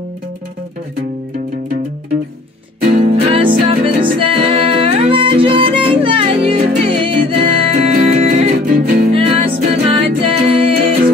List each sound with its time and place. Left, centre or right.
2.9 s music: right
9.1 s music: right